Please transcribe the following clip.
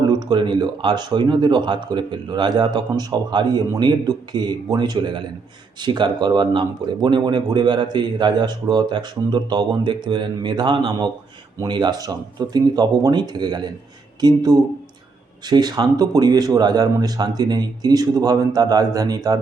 লুট করে নিল আর সৈন্যদেরও হাত করে ফেলল। রাজা তখন সব হারিয়ে মনের দুঃখে বনে চলে গেলেন শিকার করবার নাম করে। বনে বনে ঘুরে বেড়াতে রাজা সুরথ এক সুন্দর তপোবন দেখতে পেলেন, মেধা নামক মুনির আশ্রম। তো তিনি তপোবনেই থেকে গেলেন। কিন্তু সেই শান্ত পরিবেশও রাজার মনে শান্তি নেই। তিনি শুধু ভাবেন তার রাজধানী, তার।